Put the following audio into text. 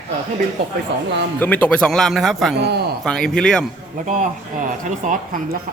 เครื่องบินตกไปสองลำ เครื่องบินตกไปสองลำนะครับ ฝั่ง แล้วก็ ฝั่งอิมพีเรียม แล้วก็Shadow Sword พังไปแล้ว